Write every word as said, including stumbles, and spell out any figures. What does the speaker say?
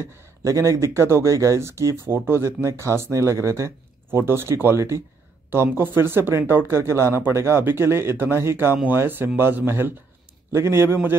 लेकिन एक दिक्कत हो गई गाइज कि फ़ोटोज़ इतने खास नहीं लग रहे थे, फ़ोटोज़ की क्वालिटी, तो हमको फिर से प्रिंट आउट करके लाना पड़ेगा। अभी के लिए इतना ही काम हुआ है सिम्बाज महल, लेकिन ये भी मुझे।